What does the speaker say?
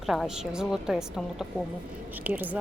Краще, в золотистому такому шкірзамі.